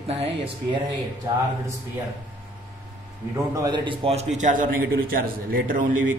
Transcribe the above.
कितना है? ये स्फीयर है, ये charged sphere. We don't know whether it is positive charge or negative charge. Later only we.